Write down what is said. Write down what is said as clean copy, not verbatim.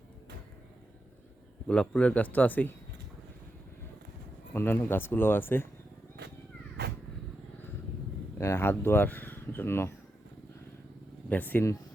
গোলাপ ফুলের গাছ তো আছেই, অন্যান্য গাছগুলো আছে। হাত ধোয়ার জন্য বেসিন।